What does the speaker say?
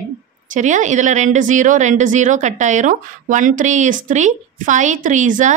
சரியா? இதில் ரெண்டு ஜீரோ ரெண்டு ஜீரோ கட் ஆயிரும். 1 3 is 3, 5 3 are.